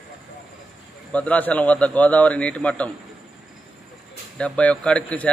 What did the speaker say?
భద్రాచలం వద్ద గోదావరి నీటి మట్టం 71 అడుగుకు.